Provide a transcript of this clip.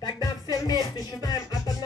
Тогда все вместе считаем от 1.